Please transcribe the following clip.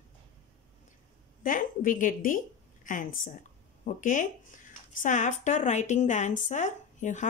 Then we get the answer. Okay. So after writing the answer, you have